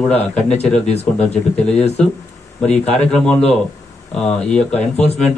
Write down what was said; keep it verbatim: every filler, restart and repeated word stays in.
కూడా కఠిన చర్యలు తీసుకుంటామని చెప్పి తెలియజేస్తూ, మరి ఈ కార్యక్రమంలో ఈ యొక్క ఎన్ఫోర్స్మెంట్.